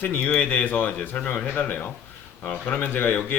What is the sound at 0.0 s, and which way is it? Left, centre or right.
Speech, left.